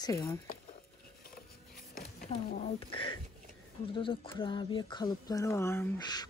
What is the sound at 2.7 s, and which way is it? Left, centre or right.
Speech, centre.